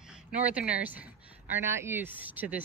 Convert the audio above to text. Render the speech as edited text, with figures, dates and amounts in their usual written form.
Northerners are not used to this.